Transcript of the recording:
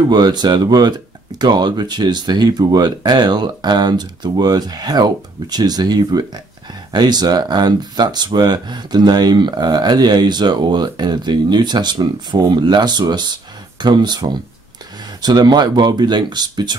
Words there, the word God, which is the Hebrew word El, and the word help, which is the Hebrew Ezer, and that's where the name Eleazer, or in the New Testament form Lazarus, comes from. So there might well be links